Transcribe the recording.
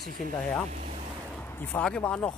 Hinterher. Die Frage war noch,